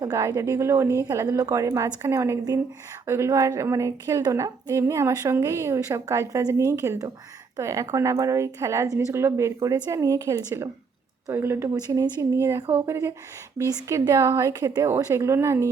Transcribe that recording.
তো গাড়ি টাড়িগুলো ও নিয়ে খেলাধুলো করে। মাঝখানে অনেক দিন ওইগুলো আর মানে খেলতো না, এমনি আমার সঙ্গেই ওই সব কাজ ফাজ নিয়েই খেলতো। তো এখন আবার ওই খেলার জিনিসগুলো বের করেছে, নিয়ে খেলছিলো। তো ওইগুলো একটু গুছিয়ে নিয়েছি। নিয়ে দেখো ওখানে যে বিস্কিট দেওয়া হয় খেতে, ও সেগুলো না নিয়ে।